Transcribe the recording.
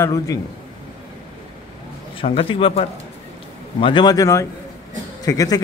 Losing. সাংঘাতিক ব্যাপার, মাঝে মাঝে নয়, থেকে থেকে।